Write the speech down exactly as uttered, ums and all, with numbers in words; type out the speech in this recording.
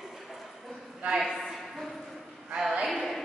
Nice. I like it.